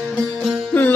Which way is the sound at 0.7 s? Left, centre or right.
Left.